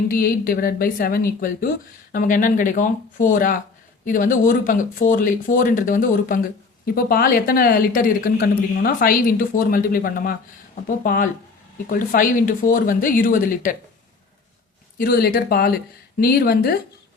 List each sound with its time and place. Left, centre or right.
0.1 s speech: left
14.9 s speech: left